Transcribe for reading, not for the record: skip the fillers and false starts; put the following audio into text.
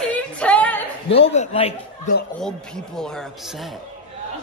No, but like the old people are upset.